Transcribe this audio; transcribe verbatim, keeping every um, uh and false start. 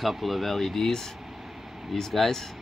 Couple of L E Ds, these guys.